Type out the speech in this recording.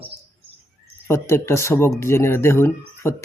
প্রত্যেকটা সবক যদি আপনারা দেখুন।